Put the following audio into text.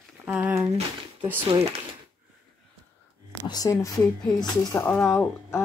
This week I've seen a few pieces that are out.